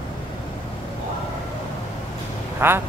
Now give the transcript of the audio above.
Hop.